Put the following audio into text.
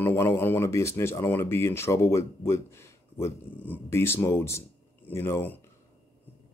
I don't want to be a snitch. I don't want to be in trouble with beast modes, you know.